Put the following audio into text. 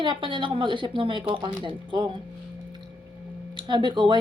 Hirapan din ako mag-isip ng may content ko. Sabi ko, why